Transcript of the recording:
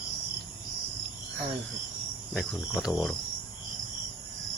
দেখুন কত বড়।